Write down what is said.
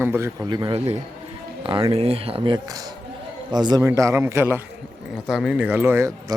नंबरची खोली मिळाली आणि आम्ही एक 5-10 मिनटं आराम केला. आता आम्ही निघालो आहे.